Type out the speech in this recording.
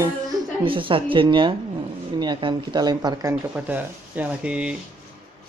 Ini sesajennya, ini akan kita lemparkan kepada yang lagi.